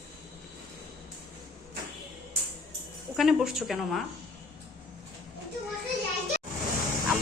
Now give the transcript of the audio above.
ওখানে বসছো কেন মা?